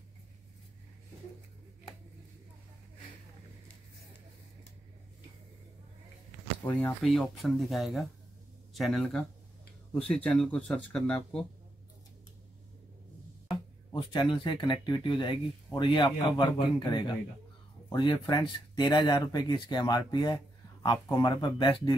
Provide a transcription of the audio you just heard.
और यहाँ पे ये ऑप्शन दिखाएगा चैनल का, उसी चैनल को सर्च करना आपको, उस चैनल से कनेक्टिविटी हो जाएगी और ये आपका वर्किंग करेगा। और ये फ्रेंड्स 13,000 रुपये की इसकी MRP है, आपको हमारे पास बेस्ट डील।